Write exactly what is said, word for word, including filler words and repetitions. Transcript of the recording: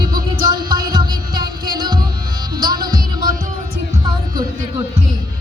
বুকে জলপাই রঙের ট্যাঙ্ক এলো দানবের মতো চিৎকার করতে করতে।